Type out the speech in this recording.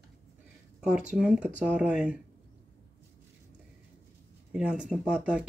Կարծում եմ կծառայեն իրանց նպատակին։